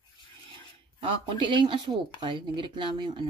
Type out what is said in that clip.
Konti lang yung asukal. Nagreklamo yung ano.